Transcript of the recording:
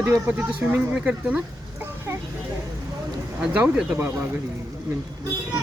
बाप्पा तिथे स्विमिंग करतो ना. आज जाऊ दे आता बाबा घरी नंतर.